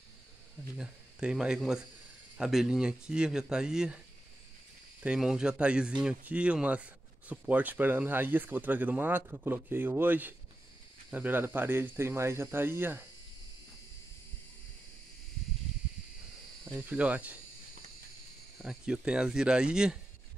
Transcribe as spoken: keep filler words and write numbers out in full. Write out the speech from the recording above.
Aí, ó, tem mais umas abelhinhas aqui, jataí. Tem um jataizinho aqui, umas suporte esperando raiz que eu vou trazer do mato, que eu coloquei hoje. Na beirada da parede tem mais jataí, ó. Aí, filhote. Aqui eu tenho as iraí.